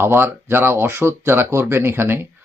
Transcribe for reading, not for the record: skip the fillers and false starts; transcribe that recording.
আবার যারা অসৎ যারা করবেন এখানে,